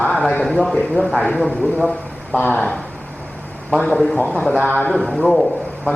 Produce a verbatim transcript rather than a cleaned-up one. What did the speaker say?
อะไรกับเนื้อเป็ดเนื้อไก่เนื้อหมูเนื้อปลา มันก็เป็นของธรรมดาเรื่องของโลกมัน